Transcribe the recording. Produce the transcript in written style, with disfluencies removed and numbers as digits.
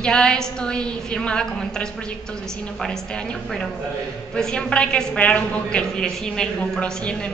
Ya estoy firmada como en 3 proyectos de cine para este año, pero pues siempre hay que esperar un poco que el Fidecine, el Foprocine,